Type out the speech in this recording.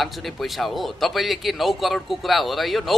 लान्छु नै पैसा हो। तपाईँले के 9 करोडको कुरा हो र यो? 9